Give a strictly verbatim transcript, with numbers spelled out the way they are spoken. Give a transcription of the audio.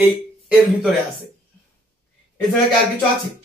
এই এর ভিতরে আছে। এছাড়া কি আর কিছু আছে?